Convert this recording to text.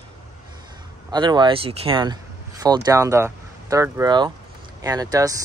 Otherwise, you can fold down the third row, and it does